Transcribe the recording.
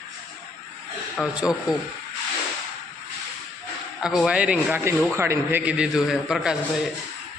હવે ચોખ્ખું આખું વાયરિંગ કાઢીને ઉખાડીને ફેંકી દીધું છે પ્રકાશભાઈએ.